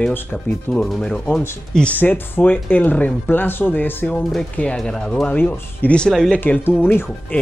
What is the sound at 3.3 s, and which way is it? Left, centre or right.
Speech, left.